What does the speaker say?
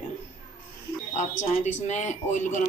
आप चाहें तो इसमें ऑयल गरम।